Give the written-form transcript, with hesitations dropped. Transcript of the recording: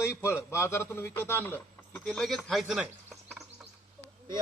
फळ बाजारातून विकत आणलं की ते लगेच खायचं नाही. ते.